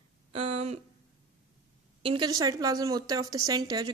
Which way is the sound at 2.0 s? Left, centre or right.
Right.